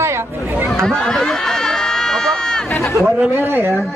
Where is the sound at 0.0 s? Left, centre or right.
Right.